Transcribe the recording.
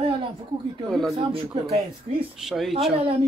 Aia le-am făcut chitonic, să am și pe care scris. Și aici. Alea le-am.